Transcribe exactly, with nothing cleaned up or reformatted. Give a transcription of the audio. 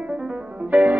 (no speech)